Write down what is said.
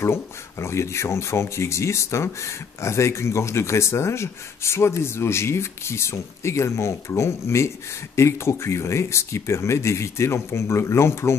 Plomb. Alors il y a différentes formes qui existent, hein, avec une gorge de graissage, soit des ogives qui sont également en plomb, mais électrocuivrées, ce qui permet d'éviter l'emplomb.